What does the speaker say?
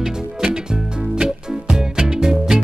(no speech)